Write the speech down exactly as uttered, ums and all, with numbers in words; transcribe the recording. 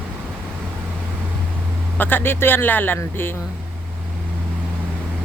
Baka dito yan lalanding.